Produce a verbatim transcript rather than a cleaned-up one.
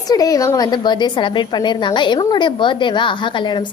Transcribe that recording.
Next day இவங்க வந்து birthday celebrate பண்ணியிருந்தாங்க. இவங்களுடைய பர்த்டேவை ஆஹா கல்யாணம்.